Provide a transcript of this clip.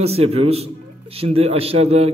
Nasıl yapıyoruz? Şimdi aşağıda